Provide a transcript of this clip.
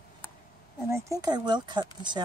And I think I will cut this out.